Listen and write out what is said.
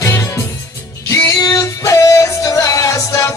Give praise to Rastafari.